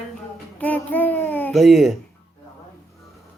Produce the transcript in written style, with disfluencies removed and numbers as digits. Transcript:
Dede. Dayı.